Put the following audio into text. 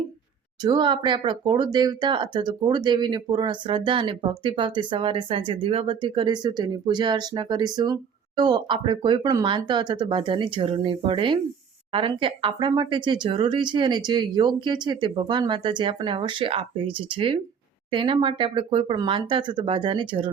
જો આપણે આપણા કુળદેવતા અથવા તો કુળદેવીને પૂર્ણ શ્રદ્ધા અને ભક્તિભાવથી સવારે સાંજે દીવાબત્તી કરીશું, તેની પૂજા અર્ચના કરીશું, તો આપણે કોઈ પણ માનતા અથવા તો બાધાની જરૂર નહીં પડે. કારણ કે આપણા માટે જે જરૂરી છે અને જે યોગ્ય છે તે ભગવાન માતાજી આપણને અવશ્ય આપે જ છે. તેના માટે આપણે કોઈ પણ માનતા અથવા તો બાધાની જરૂર.